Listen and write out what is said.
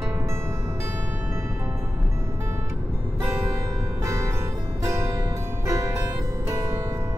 (no speech)